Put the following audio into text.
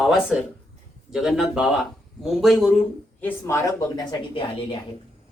बावा sir, Jagannath बावा मुंबईवरून हे स्मारक बघण्यासाठी ते आलेले आहेत.